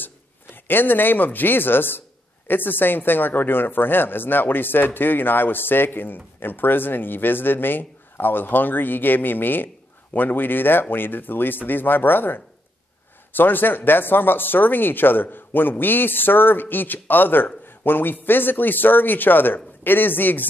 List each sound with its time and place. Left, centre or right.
0.7 s a man's voice: left